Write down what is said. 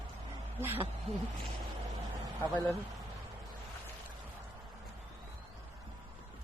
เอาไปเลย